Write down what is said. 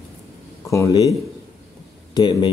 ခွန်လေးတဲ့မိ။